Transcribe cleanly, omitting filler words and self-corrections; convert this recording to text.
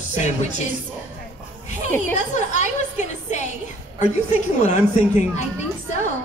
Sandwiches. Hey, that's what I was gonna say. Are you thinking what I'm thinking? I think so.